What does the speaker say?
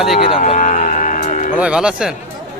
আমরা। বড় ভাই ভালো আছেন?